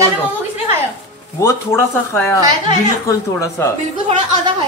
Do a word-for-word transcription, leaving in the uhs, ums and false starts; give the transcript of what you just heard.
मोमो किसने खाया? वो थोड़ा सा खाया, खाया तो है ना? बिल्कुल थोड़ा सा, बिल्कुल थोड़ा आधा खाया।